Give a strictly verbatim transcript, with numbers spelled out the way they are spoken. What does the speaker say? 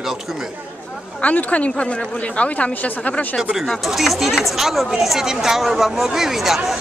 რა ვთქვი მე? ანუ თქვენ ინფორმირებული იყავით ამის შესახებ, რომ შეწყდა? ღვთის დიდი წყალობით ისეთი მთავრობა მოგვივიდა.